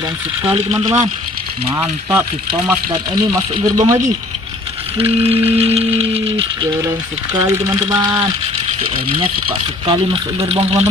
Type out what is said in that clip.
Keren sekali teman-teman. Mantap, si Thomas dan Annie masuk gerbong lagi. Wih, keren sekali teman-teman. Si Annie suka sekali masuk gerbong teman-teman.